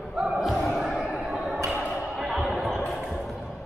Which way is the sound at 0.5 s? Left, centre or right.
Centre.